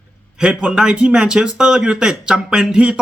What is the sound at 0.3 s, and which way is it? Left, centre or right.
A man's voice, right.